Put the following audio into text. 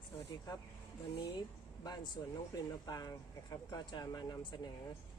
สวัสดีครับ วันนี้บ้านสวนน้องปริมลำปางนะครับ ก็จะมานำเสนอ